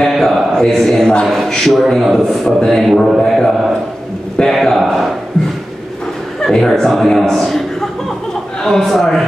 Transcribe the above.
Becca is in like shortening of the name Rebecca. Becca. They heard something else. Oh, I'm sorry.